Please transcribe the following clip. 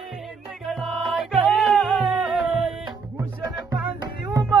निगला गई। गुलशन पांदी।